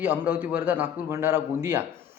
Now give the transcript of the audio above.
Amravati, Wardha, Nagpur, Bhandara, Gondia.